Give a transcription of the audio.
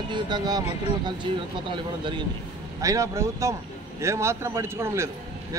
శాంతియుతంగా మంత్రులను కలిసి వినతిపత్రాలు ఇవ్వడం జరిగింది. అయినా ప్రభుత్వం ఏమాత్రం పట్టించుకోవడం లేదు.